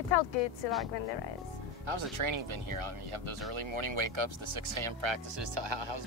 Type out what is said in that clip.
It felt good to like win the race. How's the training been here? I mean, you have those early morning wake-ups, the 6 a.m. practices. How's